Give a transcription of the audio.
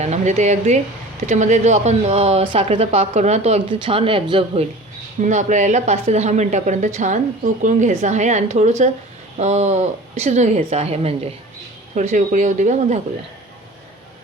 म्हणजे ते अगदी त्याच्यामध्ये जो आपण साखरेचा पाक करू ना, तो अगदी छान ॲब्झॉर्ब होईल. म्हणून आपल्याला याला 5 ते 10 मिनटापर्यंत छान उकळून घ्यायचं आहे आणि थोडंसं शिजून घ्यायचं आहे. म्हणजे थोडीशी उकळी येऊ देऊया, मग झाकूया.